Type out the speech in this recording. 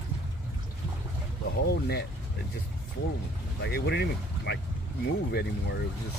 The whole net, it just full, like it wouldn't even like move anymore. It was just.